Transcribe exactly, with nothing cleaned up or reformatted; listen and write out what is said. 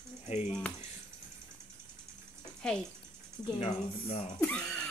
Hayes. Hey. Gaze. No, no.